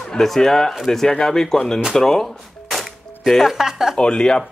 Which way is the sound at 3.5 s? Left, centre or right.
Centre.